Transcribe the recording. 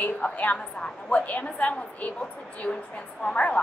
Of Amazon and what Amazon was able to do and transform our